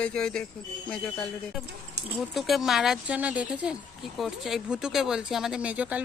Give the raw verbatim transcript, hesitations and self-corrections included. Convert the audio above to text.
এই যে ওই দেখুন মেজো কালু, দেখুন ভুতুকে মারার জন্য দেখেছেন কি করছে। এই ভুতুকে বলছি, আমাদের মেজো কালু।